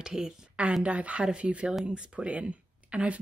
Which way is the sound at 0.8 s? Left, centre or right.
Right.